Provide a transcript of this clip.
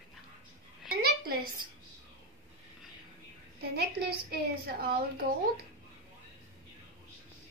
The necklace. The necklace is all gold.